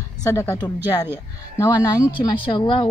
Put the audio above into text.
Sadakatul Jaria, na wananchi mashallah.